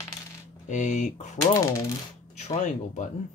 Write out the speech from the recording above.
A chrome triangle button.